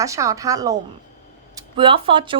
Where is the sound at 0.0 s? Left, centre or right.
Centre.